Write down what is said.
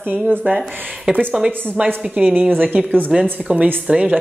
Né? E principalmente esses mais pequenininhos aqui, porque os grandes ficam meio estranhos, já.